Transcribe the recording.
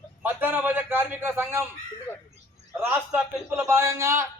మధ్యాహ్న భోజన కార్మికుల సంఘం రాష్ట్ర పిలుపుల భాగంగా.